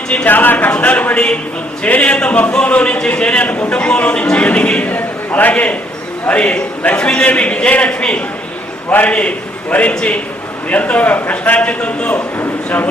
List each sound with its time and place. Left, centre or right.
0.3 s speech: left
0.7 s a man's voice: left
8.9 s a man's voice: left